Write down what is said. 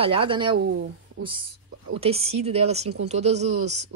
Talhada, né, o tecido dela, assim, com todos os